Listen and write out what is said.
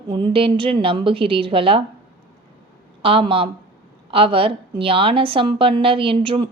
உண்டென்று நம்புகிறீர்களா? ஆமாம். அவர் ஞானசம்பன்னர் என்றும்